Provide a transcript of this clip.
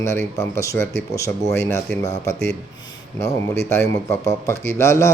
Na rin pampaswerte po sa buhay natin, mga kapatid. No, muli tayong magpapakilala.